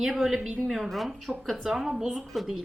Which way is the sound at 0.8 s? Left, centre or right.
Centre.